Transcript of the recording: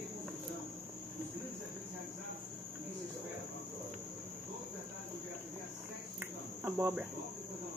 Abóbora.